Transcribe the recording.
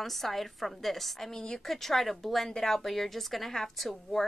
Side from this. I mean, you could try to blend it out, but you're just gonna have to work.